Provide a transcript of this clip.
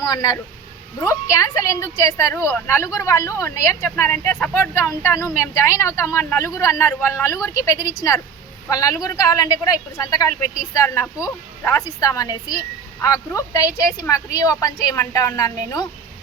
అన్నారు. Group cancel ఎందుకు చేస్తారు? నలుగురు వాళ్ళు ఏం చెప్తున్నారంటే సపోర్ట్గా ఉంటాను, మేము జాయిన్ అవుతాము అని నలుగురు అన్నారు. వాళ్ళు నలుగురికి బెదిరించినారు. వాళ్ళ నలుగురు కావాలంటే కూడా ఇప్పుడు సంతకాలు పెట్టిస్తారు నాకు, రాసిస్తామనేసి. ఆ గ్రూప్ దయచేసి మాకు రీఓపెన్ చేయమంటా ఉన్నాను నేను.